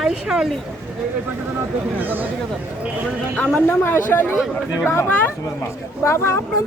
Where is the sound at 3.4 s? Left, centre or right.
Left.